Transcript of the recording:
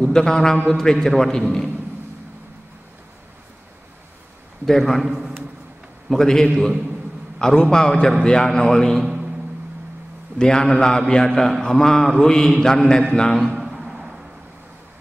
උද්දකාරාම පුත්‍ර එච්චර වටින්නේ. තේරුණානේ? මොකද හේතුව? අරූපාවචර ධ්‍යාන වලින් ධ්‍යානලාභියාට අමාරුයි දන්නේ නැත්නම්.